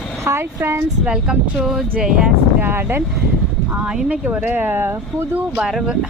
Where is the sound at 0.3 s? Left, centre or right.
Right.